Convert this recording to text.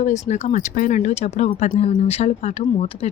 వేసినాక మర్చిపోయానండి చెప్పడం, ఒక 15 నిమిషాల పాటు మూత.